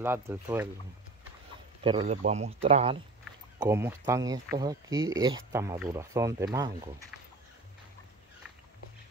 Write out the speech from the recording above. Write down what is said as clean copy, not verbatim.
Del suelo. Pero les voy a mostrar cómo están estos aquí, esta maduración de mango.